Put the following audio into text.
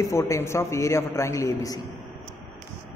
Four times of area of triangle ABC.